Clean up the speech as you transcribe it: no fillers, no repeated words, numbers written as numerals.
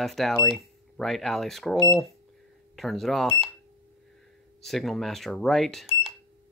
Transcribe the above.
Left alley, right alley scroll, turns it off. Signal master right.